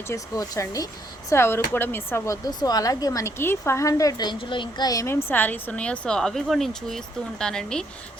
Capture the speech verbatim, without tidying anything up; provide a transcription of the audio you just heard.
చేసుకోవచ్చండి. సో ఎవరు కూడా మిస్ అవ్వద్దు. సో అలాగే మనకి ఫైవ్ హండ్రెడ్ రేంజ్లో ఇంకా ఏమేమి శారీస్ ఉన్నాయో, సో అవి కూడా నేను చూపిస్తూ ఉంటానండి.